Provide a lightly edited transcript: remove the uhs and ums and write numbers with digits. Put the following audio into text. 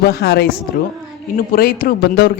ಹಾರೈಸಿದ್ರು. ಇನ್ನು ಪುರೋಹಿತರು ಬಂದವ್ರಿಗೆ.